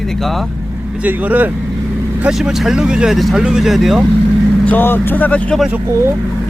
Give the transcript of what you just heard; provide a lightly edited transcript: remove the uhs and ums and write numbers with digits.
니까 이제 이거를 칼슘을 잘 녹여줘야 돼. 잘 녹여줘야 돼요. 저 초산칼슘 저번에 줬고.